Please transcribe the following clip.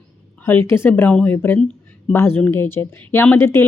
हलकेसे ब्राऊन होईपर्यंत भाजून घ्यायचे आहेत. यामध्ये तेल.